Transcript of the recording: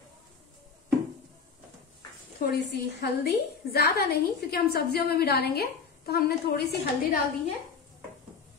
थोड़ी सी हल्दी, ज्यादा नहीं क्योंकि हम सब्जियों में भी डालेंगे, तो हमने थोड़ी सी हल्दी डाल दी है।